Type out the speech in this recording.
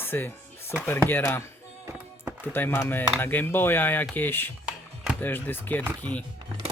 Super giera. Tutaj mamy na Game Boya jakieś też dyskietki.